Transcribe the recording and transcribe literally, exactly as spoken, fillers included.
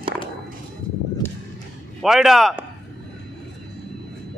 வைடா.